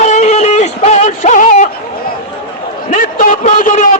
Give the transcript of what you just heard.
ইলিশ মাছ সহ নিত্য প্রয়োজনীয়।